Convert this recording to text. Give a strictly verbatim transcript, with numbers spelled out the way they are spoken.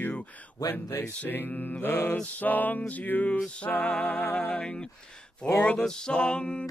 You when they sing the songs you sang. For the song.